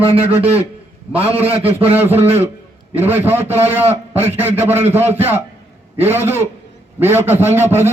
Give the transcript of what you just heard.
అనేటువంటి మామూలుగా తీసుకునే అవసరం లేదు. 20 సంవత్సరాలుగా పరిష్కరించబడని సమస్య ఈరోజు మీ యొక్క సంఘ ప్రజ.